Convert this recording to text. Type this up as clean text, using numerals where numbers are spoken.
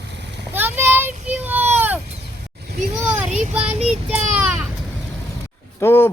ગમે એ પીવો, પીવો હરીફાની ચા. તો.